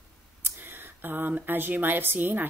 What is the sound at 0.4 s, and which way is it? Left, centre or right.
Speech, right.